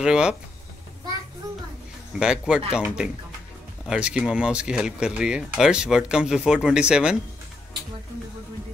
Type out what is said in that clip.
रहे हो आप? Backward counting. अर्श की मम्मा उसकी हेल्प कर रही है। Arsh, what comes before 27?